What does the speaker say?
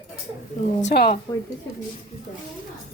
ছ।